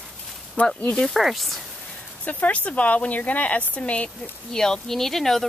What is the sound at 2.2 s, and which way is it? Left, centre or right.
Speech, left.